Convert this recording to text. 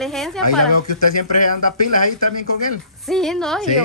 Ahí veo que usted siempre anda pilas ahí también con él. Sí, no, sí.